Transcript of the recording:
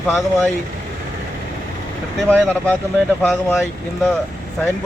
ഭാഗമായി കൃത്യമായി നടപ്പാക്കുന്നതിന്റെ ഭാഗമായി ഇന്ന് സൈൻ.